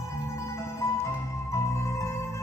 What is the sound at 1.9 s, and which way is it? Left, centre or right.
Music, left.